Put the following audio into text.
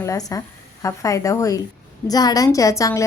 असा हा फायदा होईल. झाडांच्या चांगल्या.